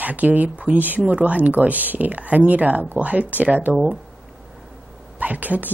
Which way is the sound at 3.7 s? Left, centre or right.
Centre.